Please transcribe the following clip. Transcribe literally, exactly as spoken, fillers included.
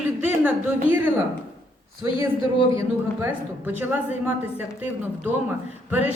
Людина довірила своє здоров'я Нугабесту, почала займатися активно вдома.